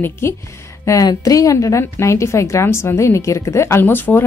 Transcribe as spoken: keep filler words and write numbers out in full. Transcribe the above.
இன்னைக்கு three hundred and ninety five grams வந்து இன்னைக்கு இருக்குது. Almost four.